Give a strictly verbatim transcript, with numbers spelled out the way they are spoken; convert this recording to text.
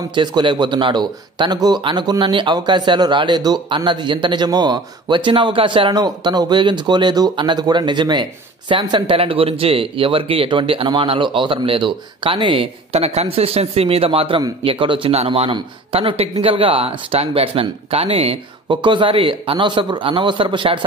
చేసుకోలేకపోతున్నాడు. తనకు అనుకున్నన్ని అవకాశాలు రాలేదు అన్నది ఎంత నిజమో, వచ్చిన అవకాశాలను తను ఉపయోగించుకోలేదు అన్నది కూడా నిజమే. శాంసన్ టాలెంట్ గురించి ఎవరికీ ఎటువంటి అనుమానాలు అవసరం లేదు. కానీ తన కన్సిస్టెన్సీ మీద మాత్రం ఎక్కడో చిన్న అనుమానం. తను టెక్నికల్గా స్ట్రాంగ్ బ్యాట్స్మెన్, కానీ ఒక్కోసారి అనవసరపు అనవసరపు షాట్స్.